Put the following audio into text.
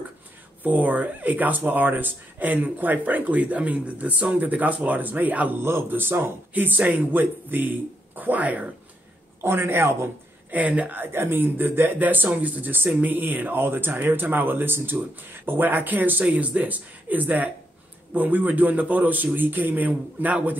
For a gospel artist, and quite frankly, I mean, the song that the gospel artist made, I love the song. He sang with the choir on an album, and I mean, that song used to just send me in all the time, every time I would listen to it. But what I can say is this, is that when we were doing the photo shoot, he came in not with